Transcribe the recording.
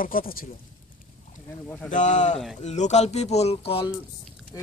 কথা ছিল। The local people call.